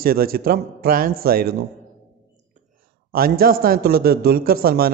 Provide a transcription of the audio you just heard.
ചെയ്ത ചിത്രം ട്രാൻസ് ആയിരുന്നു. അഞ്ചാം സ്ഥാനത്തുള്ളത് ദുൽഖർ സൽമാൻ.